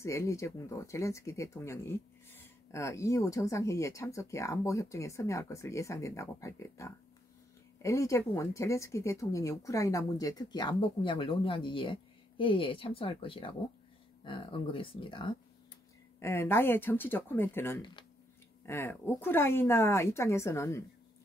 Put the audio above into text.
엘리제궁도 젤렌스키 대통령이 EU 정상회의에 참석해 안보협정에 서명할 것을 예상된다고 발표했다. 엘리제궁은 젤렌스키 대통령이 우크라이나 문제, 특히 안보 공약을 논의하기 위해 회의에 참석할 것이라고 언급했습니다. 나의 정치적 코멘트는 우크라이나 입장에서는